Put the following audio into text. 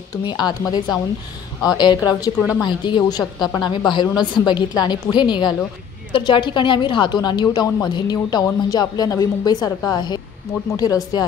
तुम्ही आतमध्ये जाऊन एअरक्राफ्टची पूर्ण माहिती घेऊ शकता, पण आम्ही बाहेरूनच बघितलं आणि पुढे निघालो. तर ज्या ठिकाणी आम्ही राहतो ना न्यू टाऊनमध्ये, न्यू टाऊन म्हणजे आपल्या नवी मुंबईसारखं आहे, मोठमोठे रस्ते.